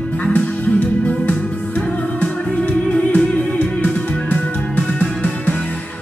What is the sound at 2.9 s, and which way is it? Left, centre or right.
Music, left.